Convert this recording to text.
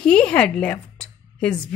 He had left his.